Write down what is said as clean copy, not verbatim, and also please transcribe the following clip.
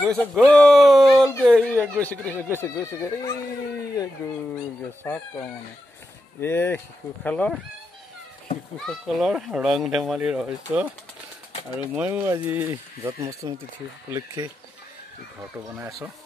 গৈছে, গ'ল, গৈছে, গৈছে, গৈছে, গৈছে, এই গ'ল। চাওক মানে এই শিশুসকলৰ ৰং ধেমালিৰ ৰহস্য। আৰু ময়ো আজি জন্মাষ্টমী তিথি উপলক্ষে এই ঘৰটো বনাই আছোঁ।